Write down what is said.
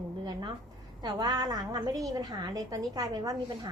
เดือนเนาะแต่ว่าหลังอ่ะไม่ได้มีปัญหาเลยตอนนี้กลายเป็นว่ามีปัญหา